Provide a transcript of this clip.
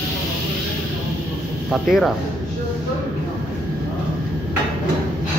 Patira.